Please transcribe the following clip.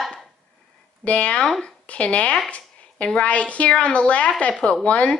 Down, connect, and right here on the left I put 1